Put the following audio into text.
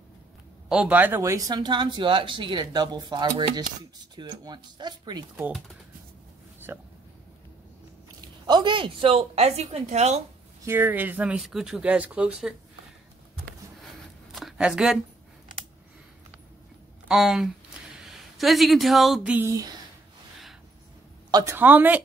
Oh, by the way, sometimes you'll actually get a double fire where it just shoots two at once. That's pretty cool. So, okay, so as you can tell, here is, let me scoot you guys closer. That's good. So as you can tell, the Atomic